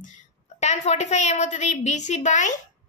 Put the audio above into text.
Tan 45 ఏమవుతుంది? BC by